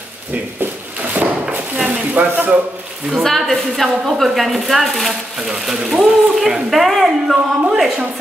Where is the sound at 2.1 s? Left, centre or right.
Right.